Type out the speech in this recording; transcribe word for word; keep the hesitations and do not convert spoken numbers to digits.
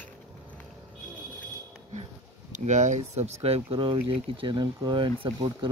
Guys subscribe करो विजय की channel को एंड सपोर्ट करो।